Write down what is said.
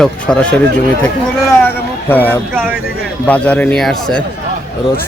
সরাসরি জমি থেকে বাজারে নিয়ে আসছে রোজ।